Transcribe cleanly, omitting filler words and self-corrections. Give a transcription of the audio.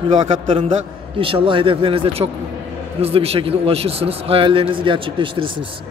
Mülakatlarında. İnşallah hedeflerinize çok hızlı bir şekilde ulaşırsınız. Hayallerinizi gerçekleştirirsiniz.